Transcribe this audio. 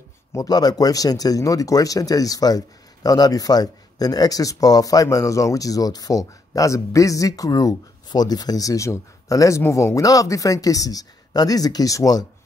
Multiply by coefficient here. You know the coefficient here is 5. That will now be 5. Then x is power 5 minus 1, which is what? 4. That's a basic rule for differentiation. Now let's move on. We now have different cases. Now this is the case 1.